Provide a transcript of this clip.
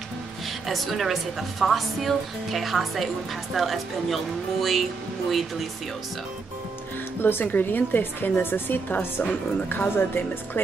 Es una receta fácil que hace un pastel español muy, muy delicioso. Los ingredientes que necesitas son una casa de mezcla.